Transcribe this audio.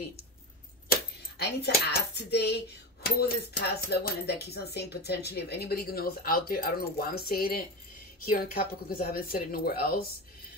I need to ask today who this past loved one, and that keeps on saying potentially. If anybody knows out there, I don't know why I'm saying it here in Capricorn because I haven't said it nowhere else.